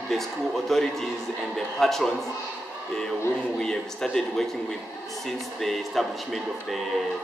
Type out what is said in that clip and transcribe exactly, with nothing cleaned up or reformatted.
The school authorities and the patrons uh, whom we have started working with since the establishment of the.